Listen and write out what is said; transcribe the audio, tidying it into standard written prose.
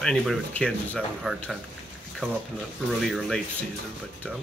Anybody with kids is having a hard time come up in the early or late season, but